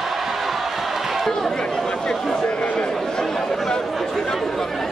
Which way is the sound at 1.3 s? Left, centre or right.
Centre.